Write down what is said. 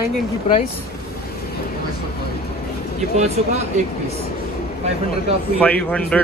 इनकी प्राइस ये 500 का एक पीस, 500 का आपको। 500।